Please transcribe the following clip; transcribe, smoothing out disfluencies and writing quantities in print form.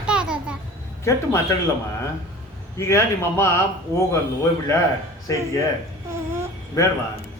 ಕೆಟ್ಟ ಮಾತಾಡಿಲ್ಲಮ್ಮ. ಈಗ ನಿಮ್ಮಮ್ಮ ಹೋಗಂದು ಹೋಗ್ಬಿಡ್ಲ ಸೈಟ್ಗೆ? ಬೇಡವಾ?